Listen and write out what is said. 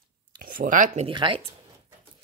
Vooruit met die geit.